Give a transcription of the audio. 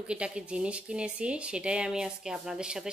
টুকিটাকি জিনিস কিনেছি, সেটাই আমি আজকে আপনাদের সাথে।